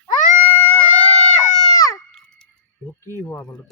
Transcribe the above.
ও কি হওয়া বলো?